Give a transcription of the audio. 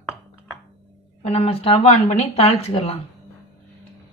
இப்போ நம்ம stove on பண்ணி தாளிச்சுக்கலாம்.